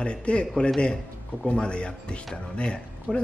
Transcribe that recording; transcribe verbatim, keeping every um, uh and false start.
れて、これでここまでやってきたので、これ。